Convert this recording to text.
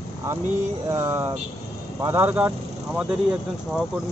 আমি বাধারঘাট আমাদেরই একজন সহকর্মী।